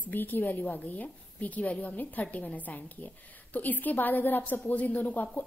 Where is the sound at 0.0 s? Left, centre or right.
Left.